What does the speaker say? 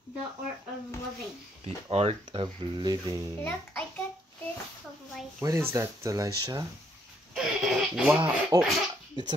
The Art of Living. The Art of Living. Look, I got this from my. What is that, Elisha? Wow. Oh, it's a